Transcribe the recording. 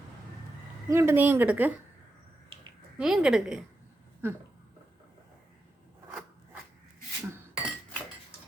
ഇങ്ങോട്ട് നീയും കിടക്ക്, നീയും കിടക്ക്.